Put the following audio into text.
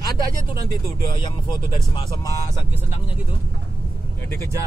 Ada aja tuh nanti tuh yang foto dari semak-semak saking senangnya gitu. Ya, dikejar.